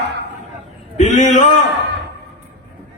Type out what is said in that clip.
ఢిల్లీలో.